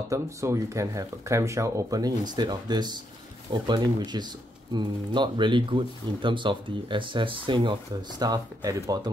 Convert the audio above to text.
So you can have a clamshell opening instead of this opening, which is not really good in terms of the accessing of the stuff at the bottom.